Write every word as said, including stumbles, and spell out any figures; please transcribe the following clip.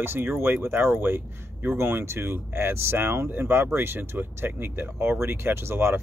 Replacing your weight with our weight, you're going to add sound and vibration to a technique that already catches a lot of